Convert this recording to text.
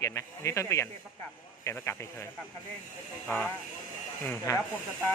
เปลี่ยนไหมอันนี้ต้นเปลี่ยน เปลี่ยนประกับ เปลี่ยนประกับเฉย ประกับคันเร่งเป็นไฟฟ้า ๆอืมฮะ เสร็จแล้วผมสตาร์